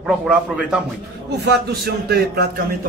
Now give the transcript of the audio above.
Procurar aproveitar muito. O fato do senhor não ter praticamente